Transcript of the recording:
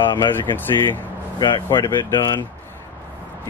As you can see, got quite a bit done.